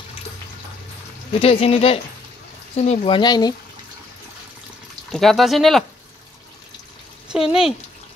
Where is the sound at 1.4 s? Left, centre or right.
Left.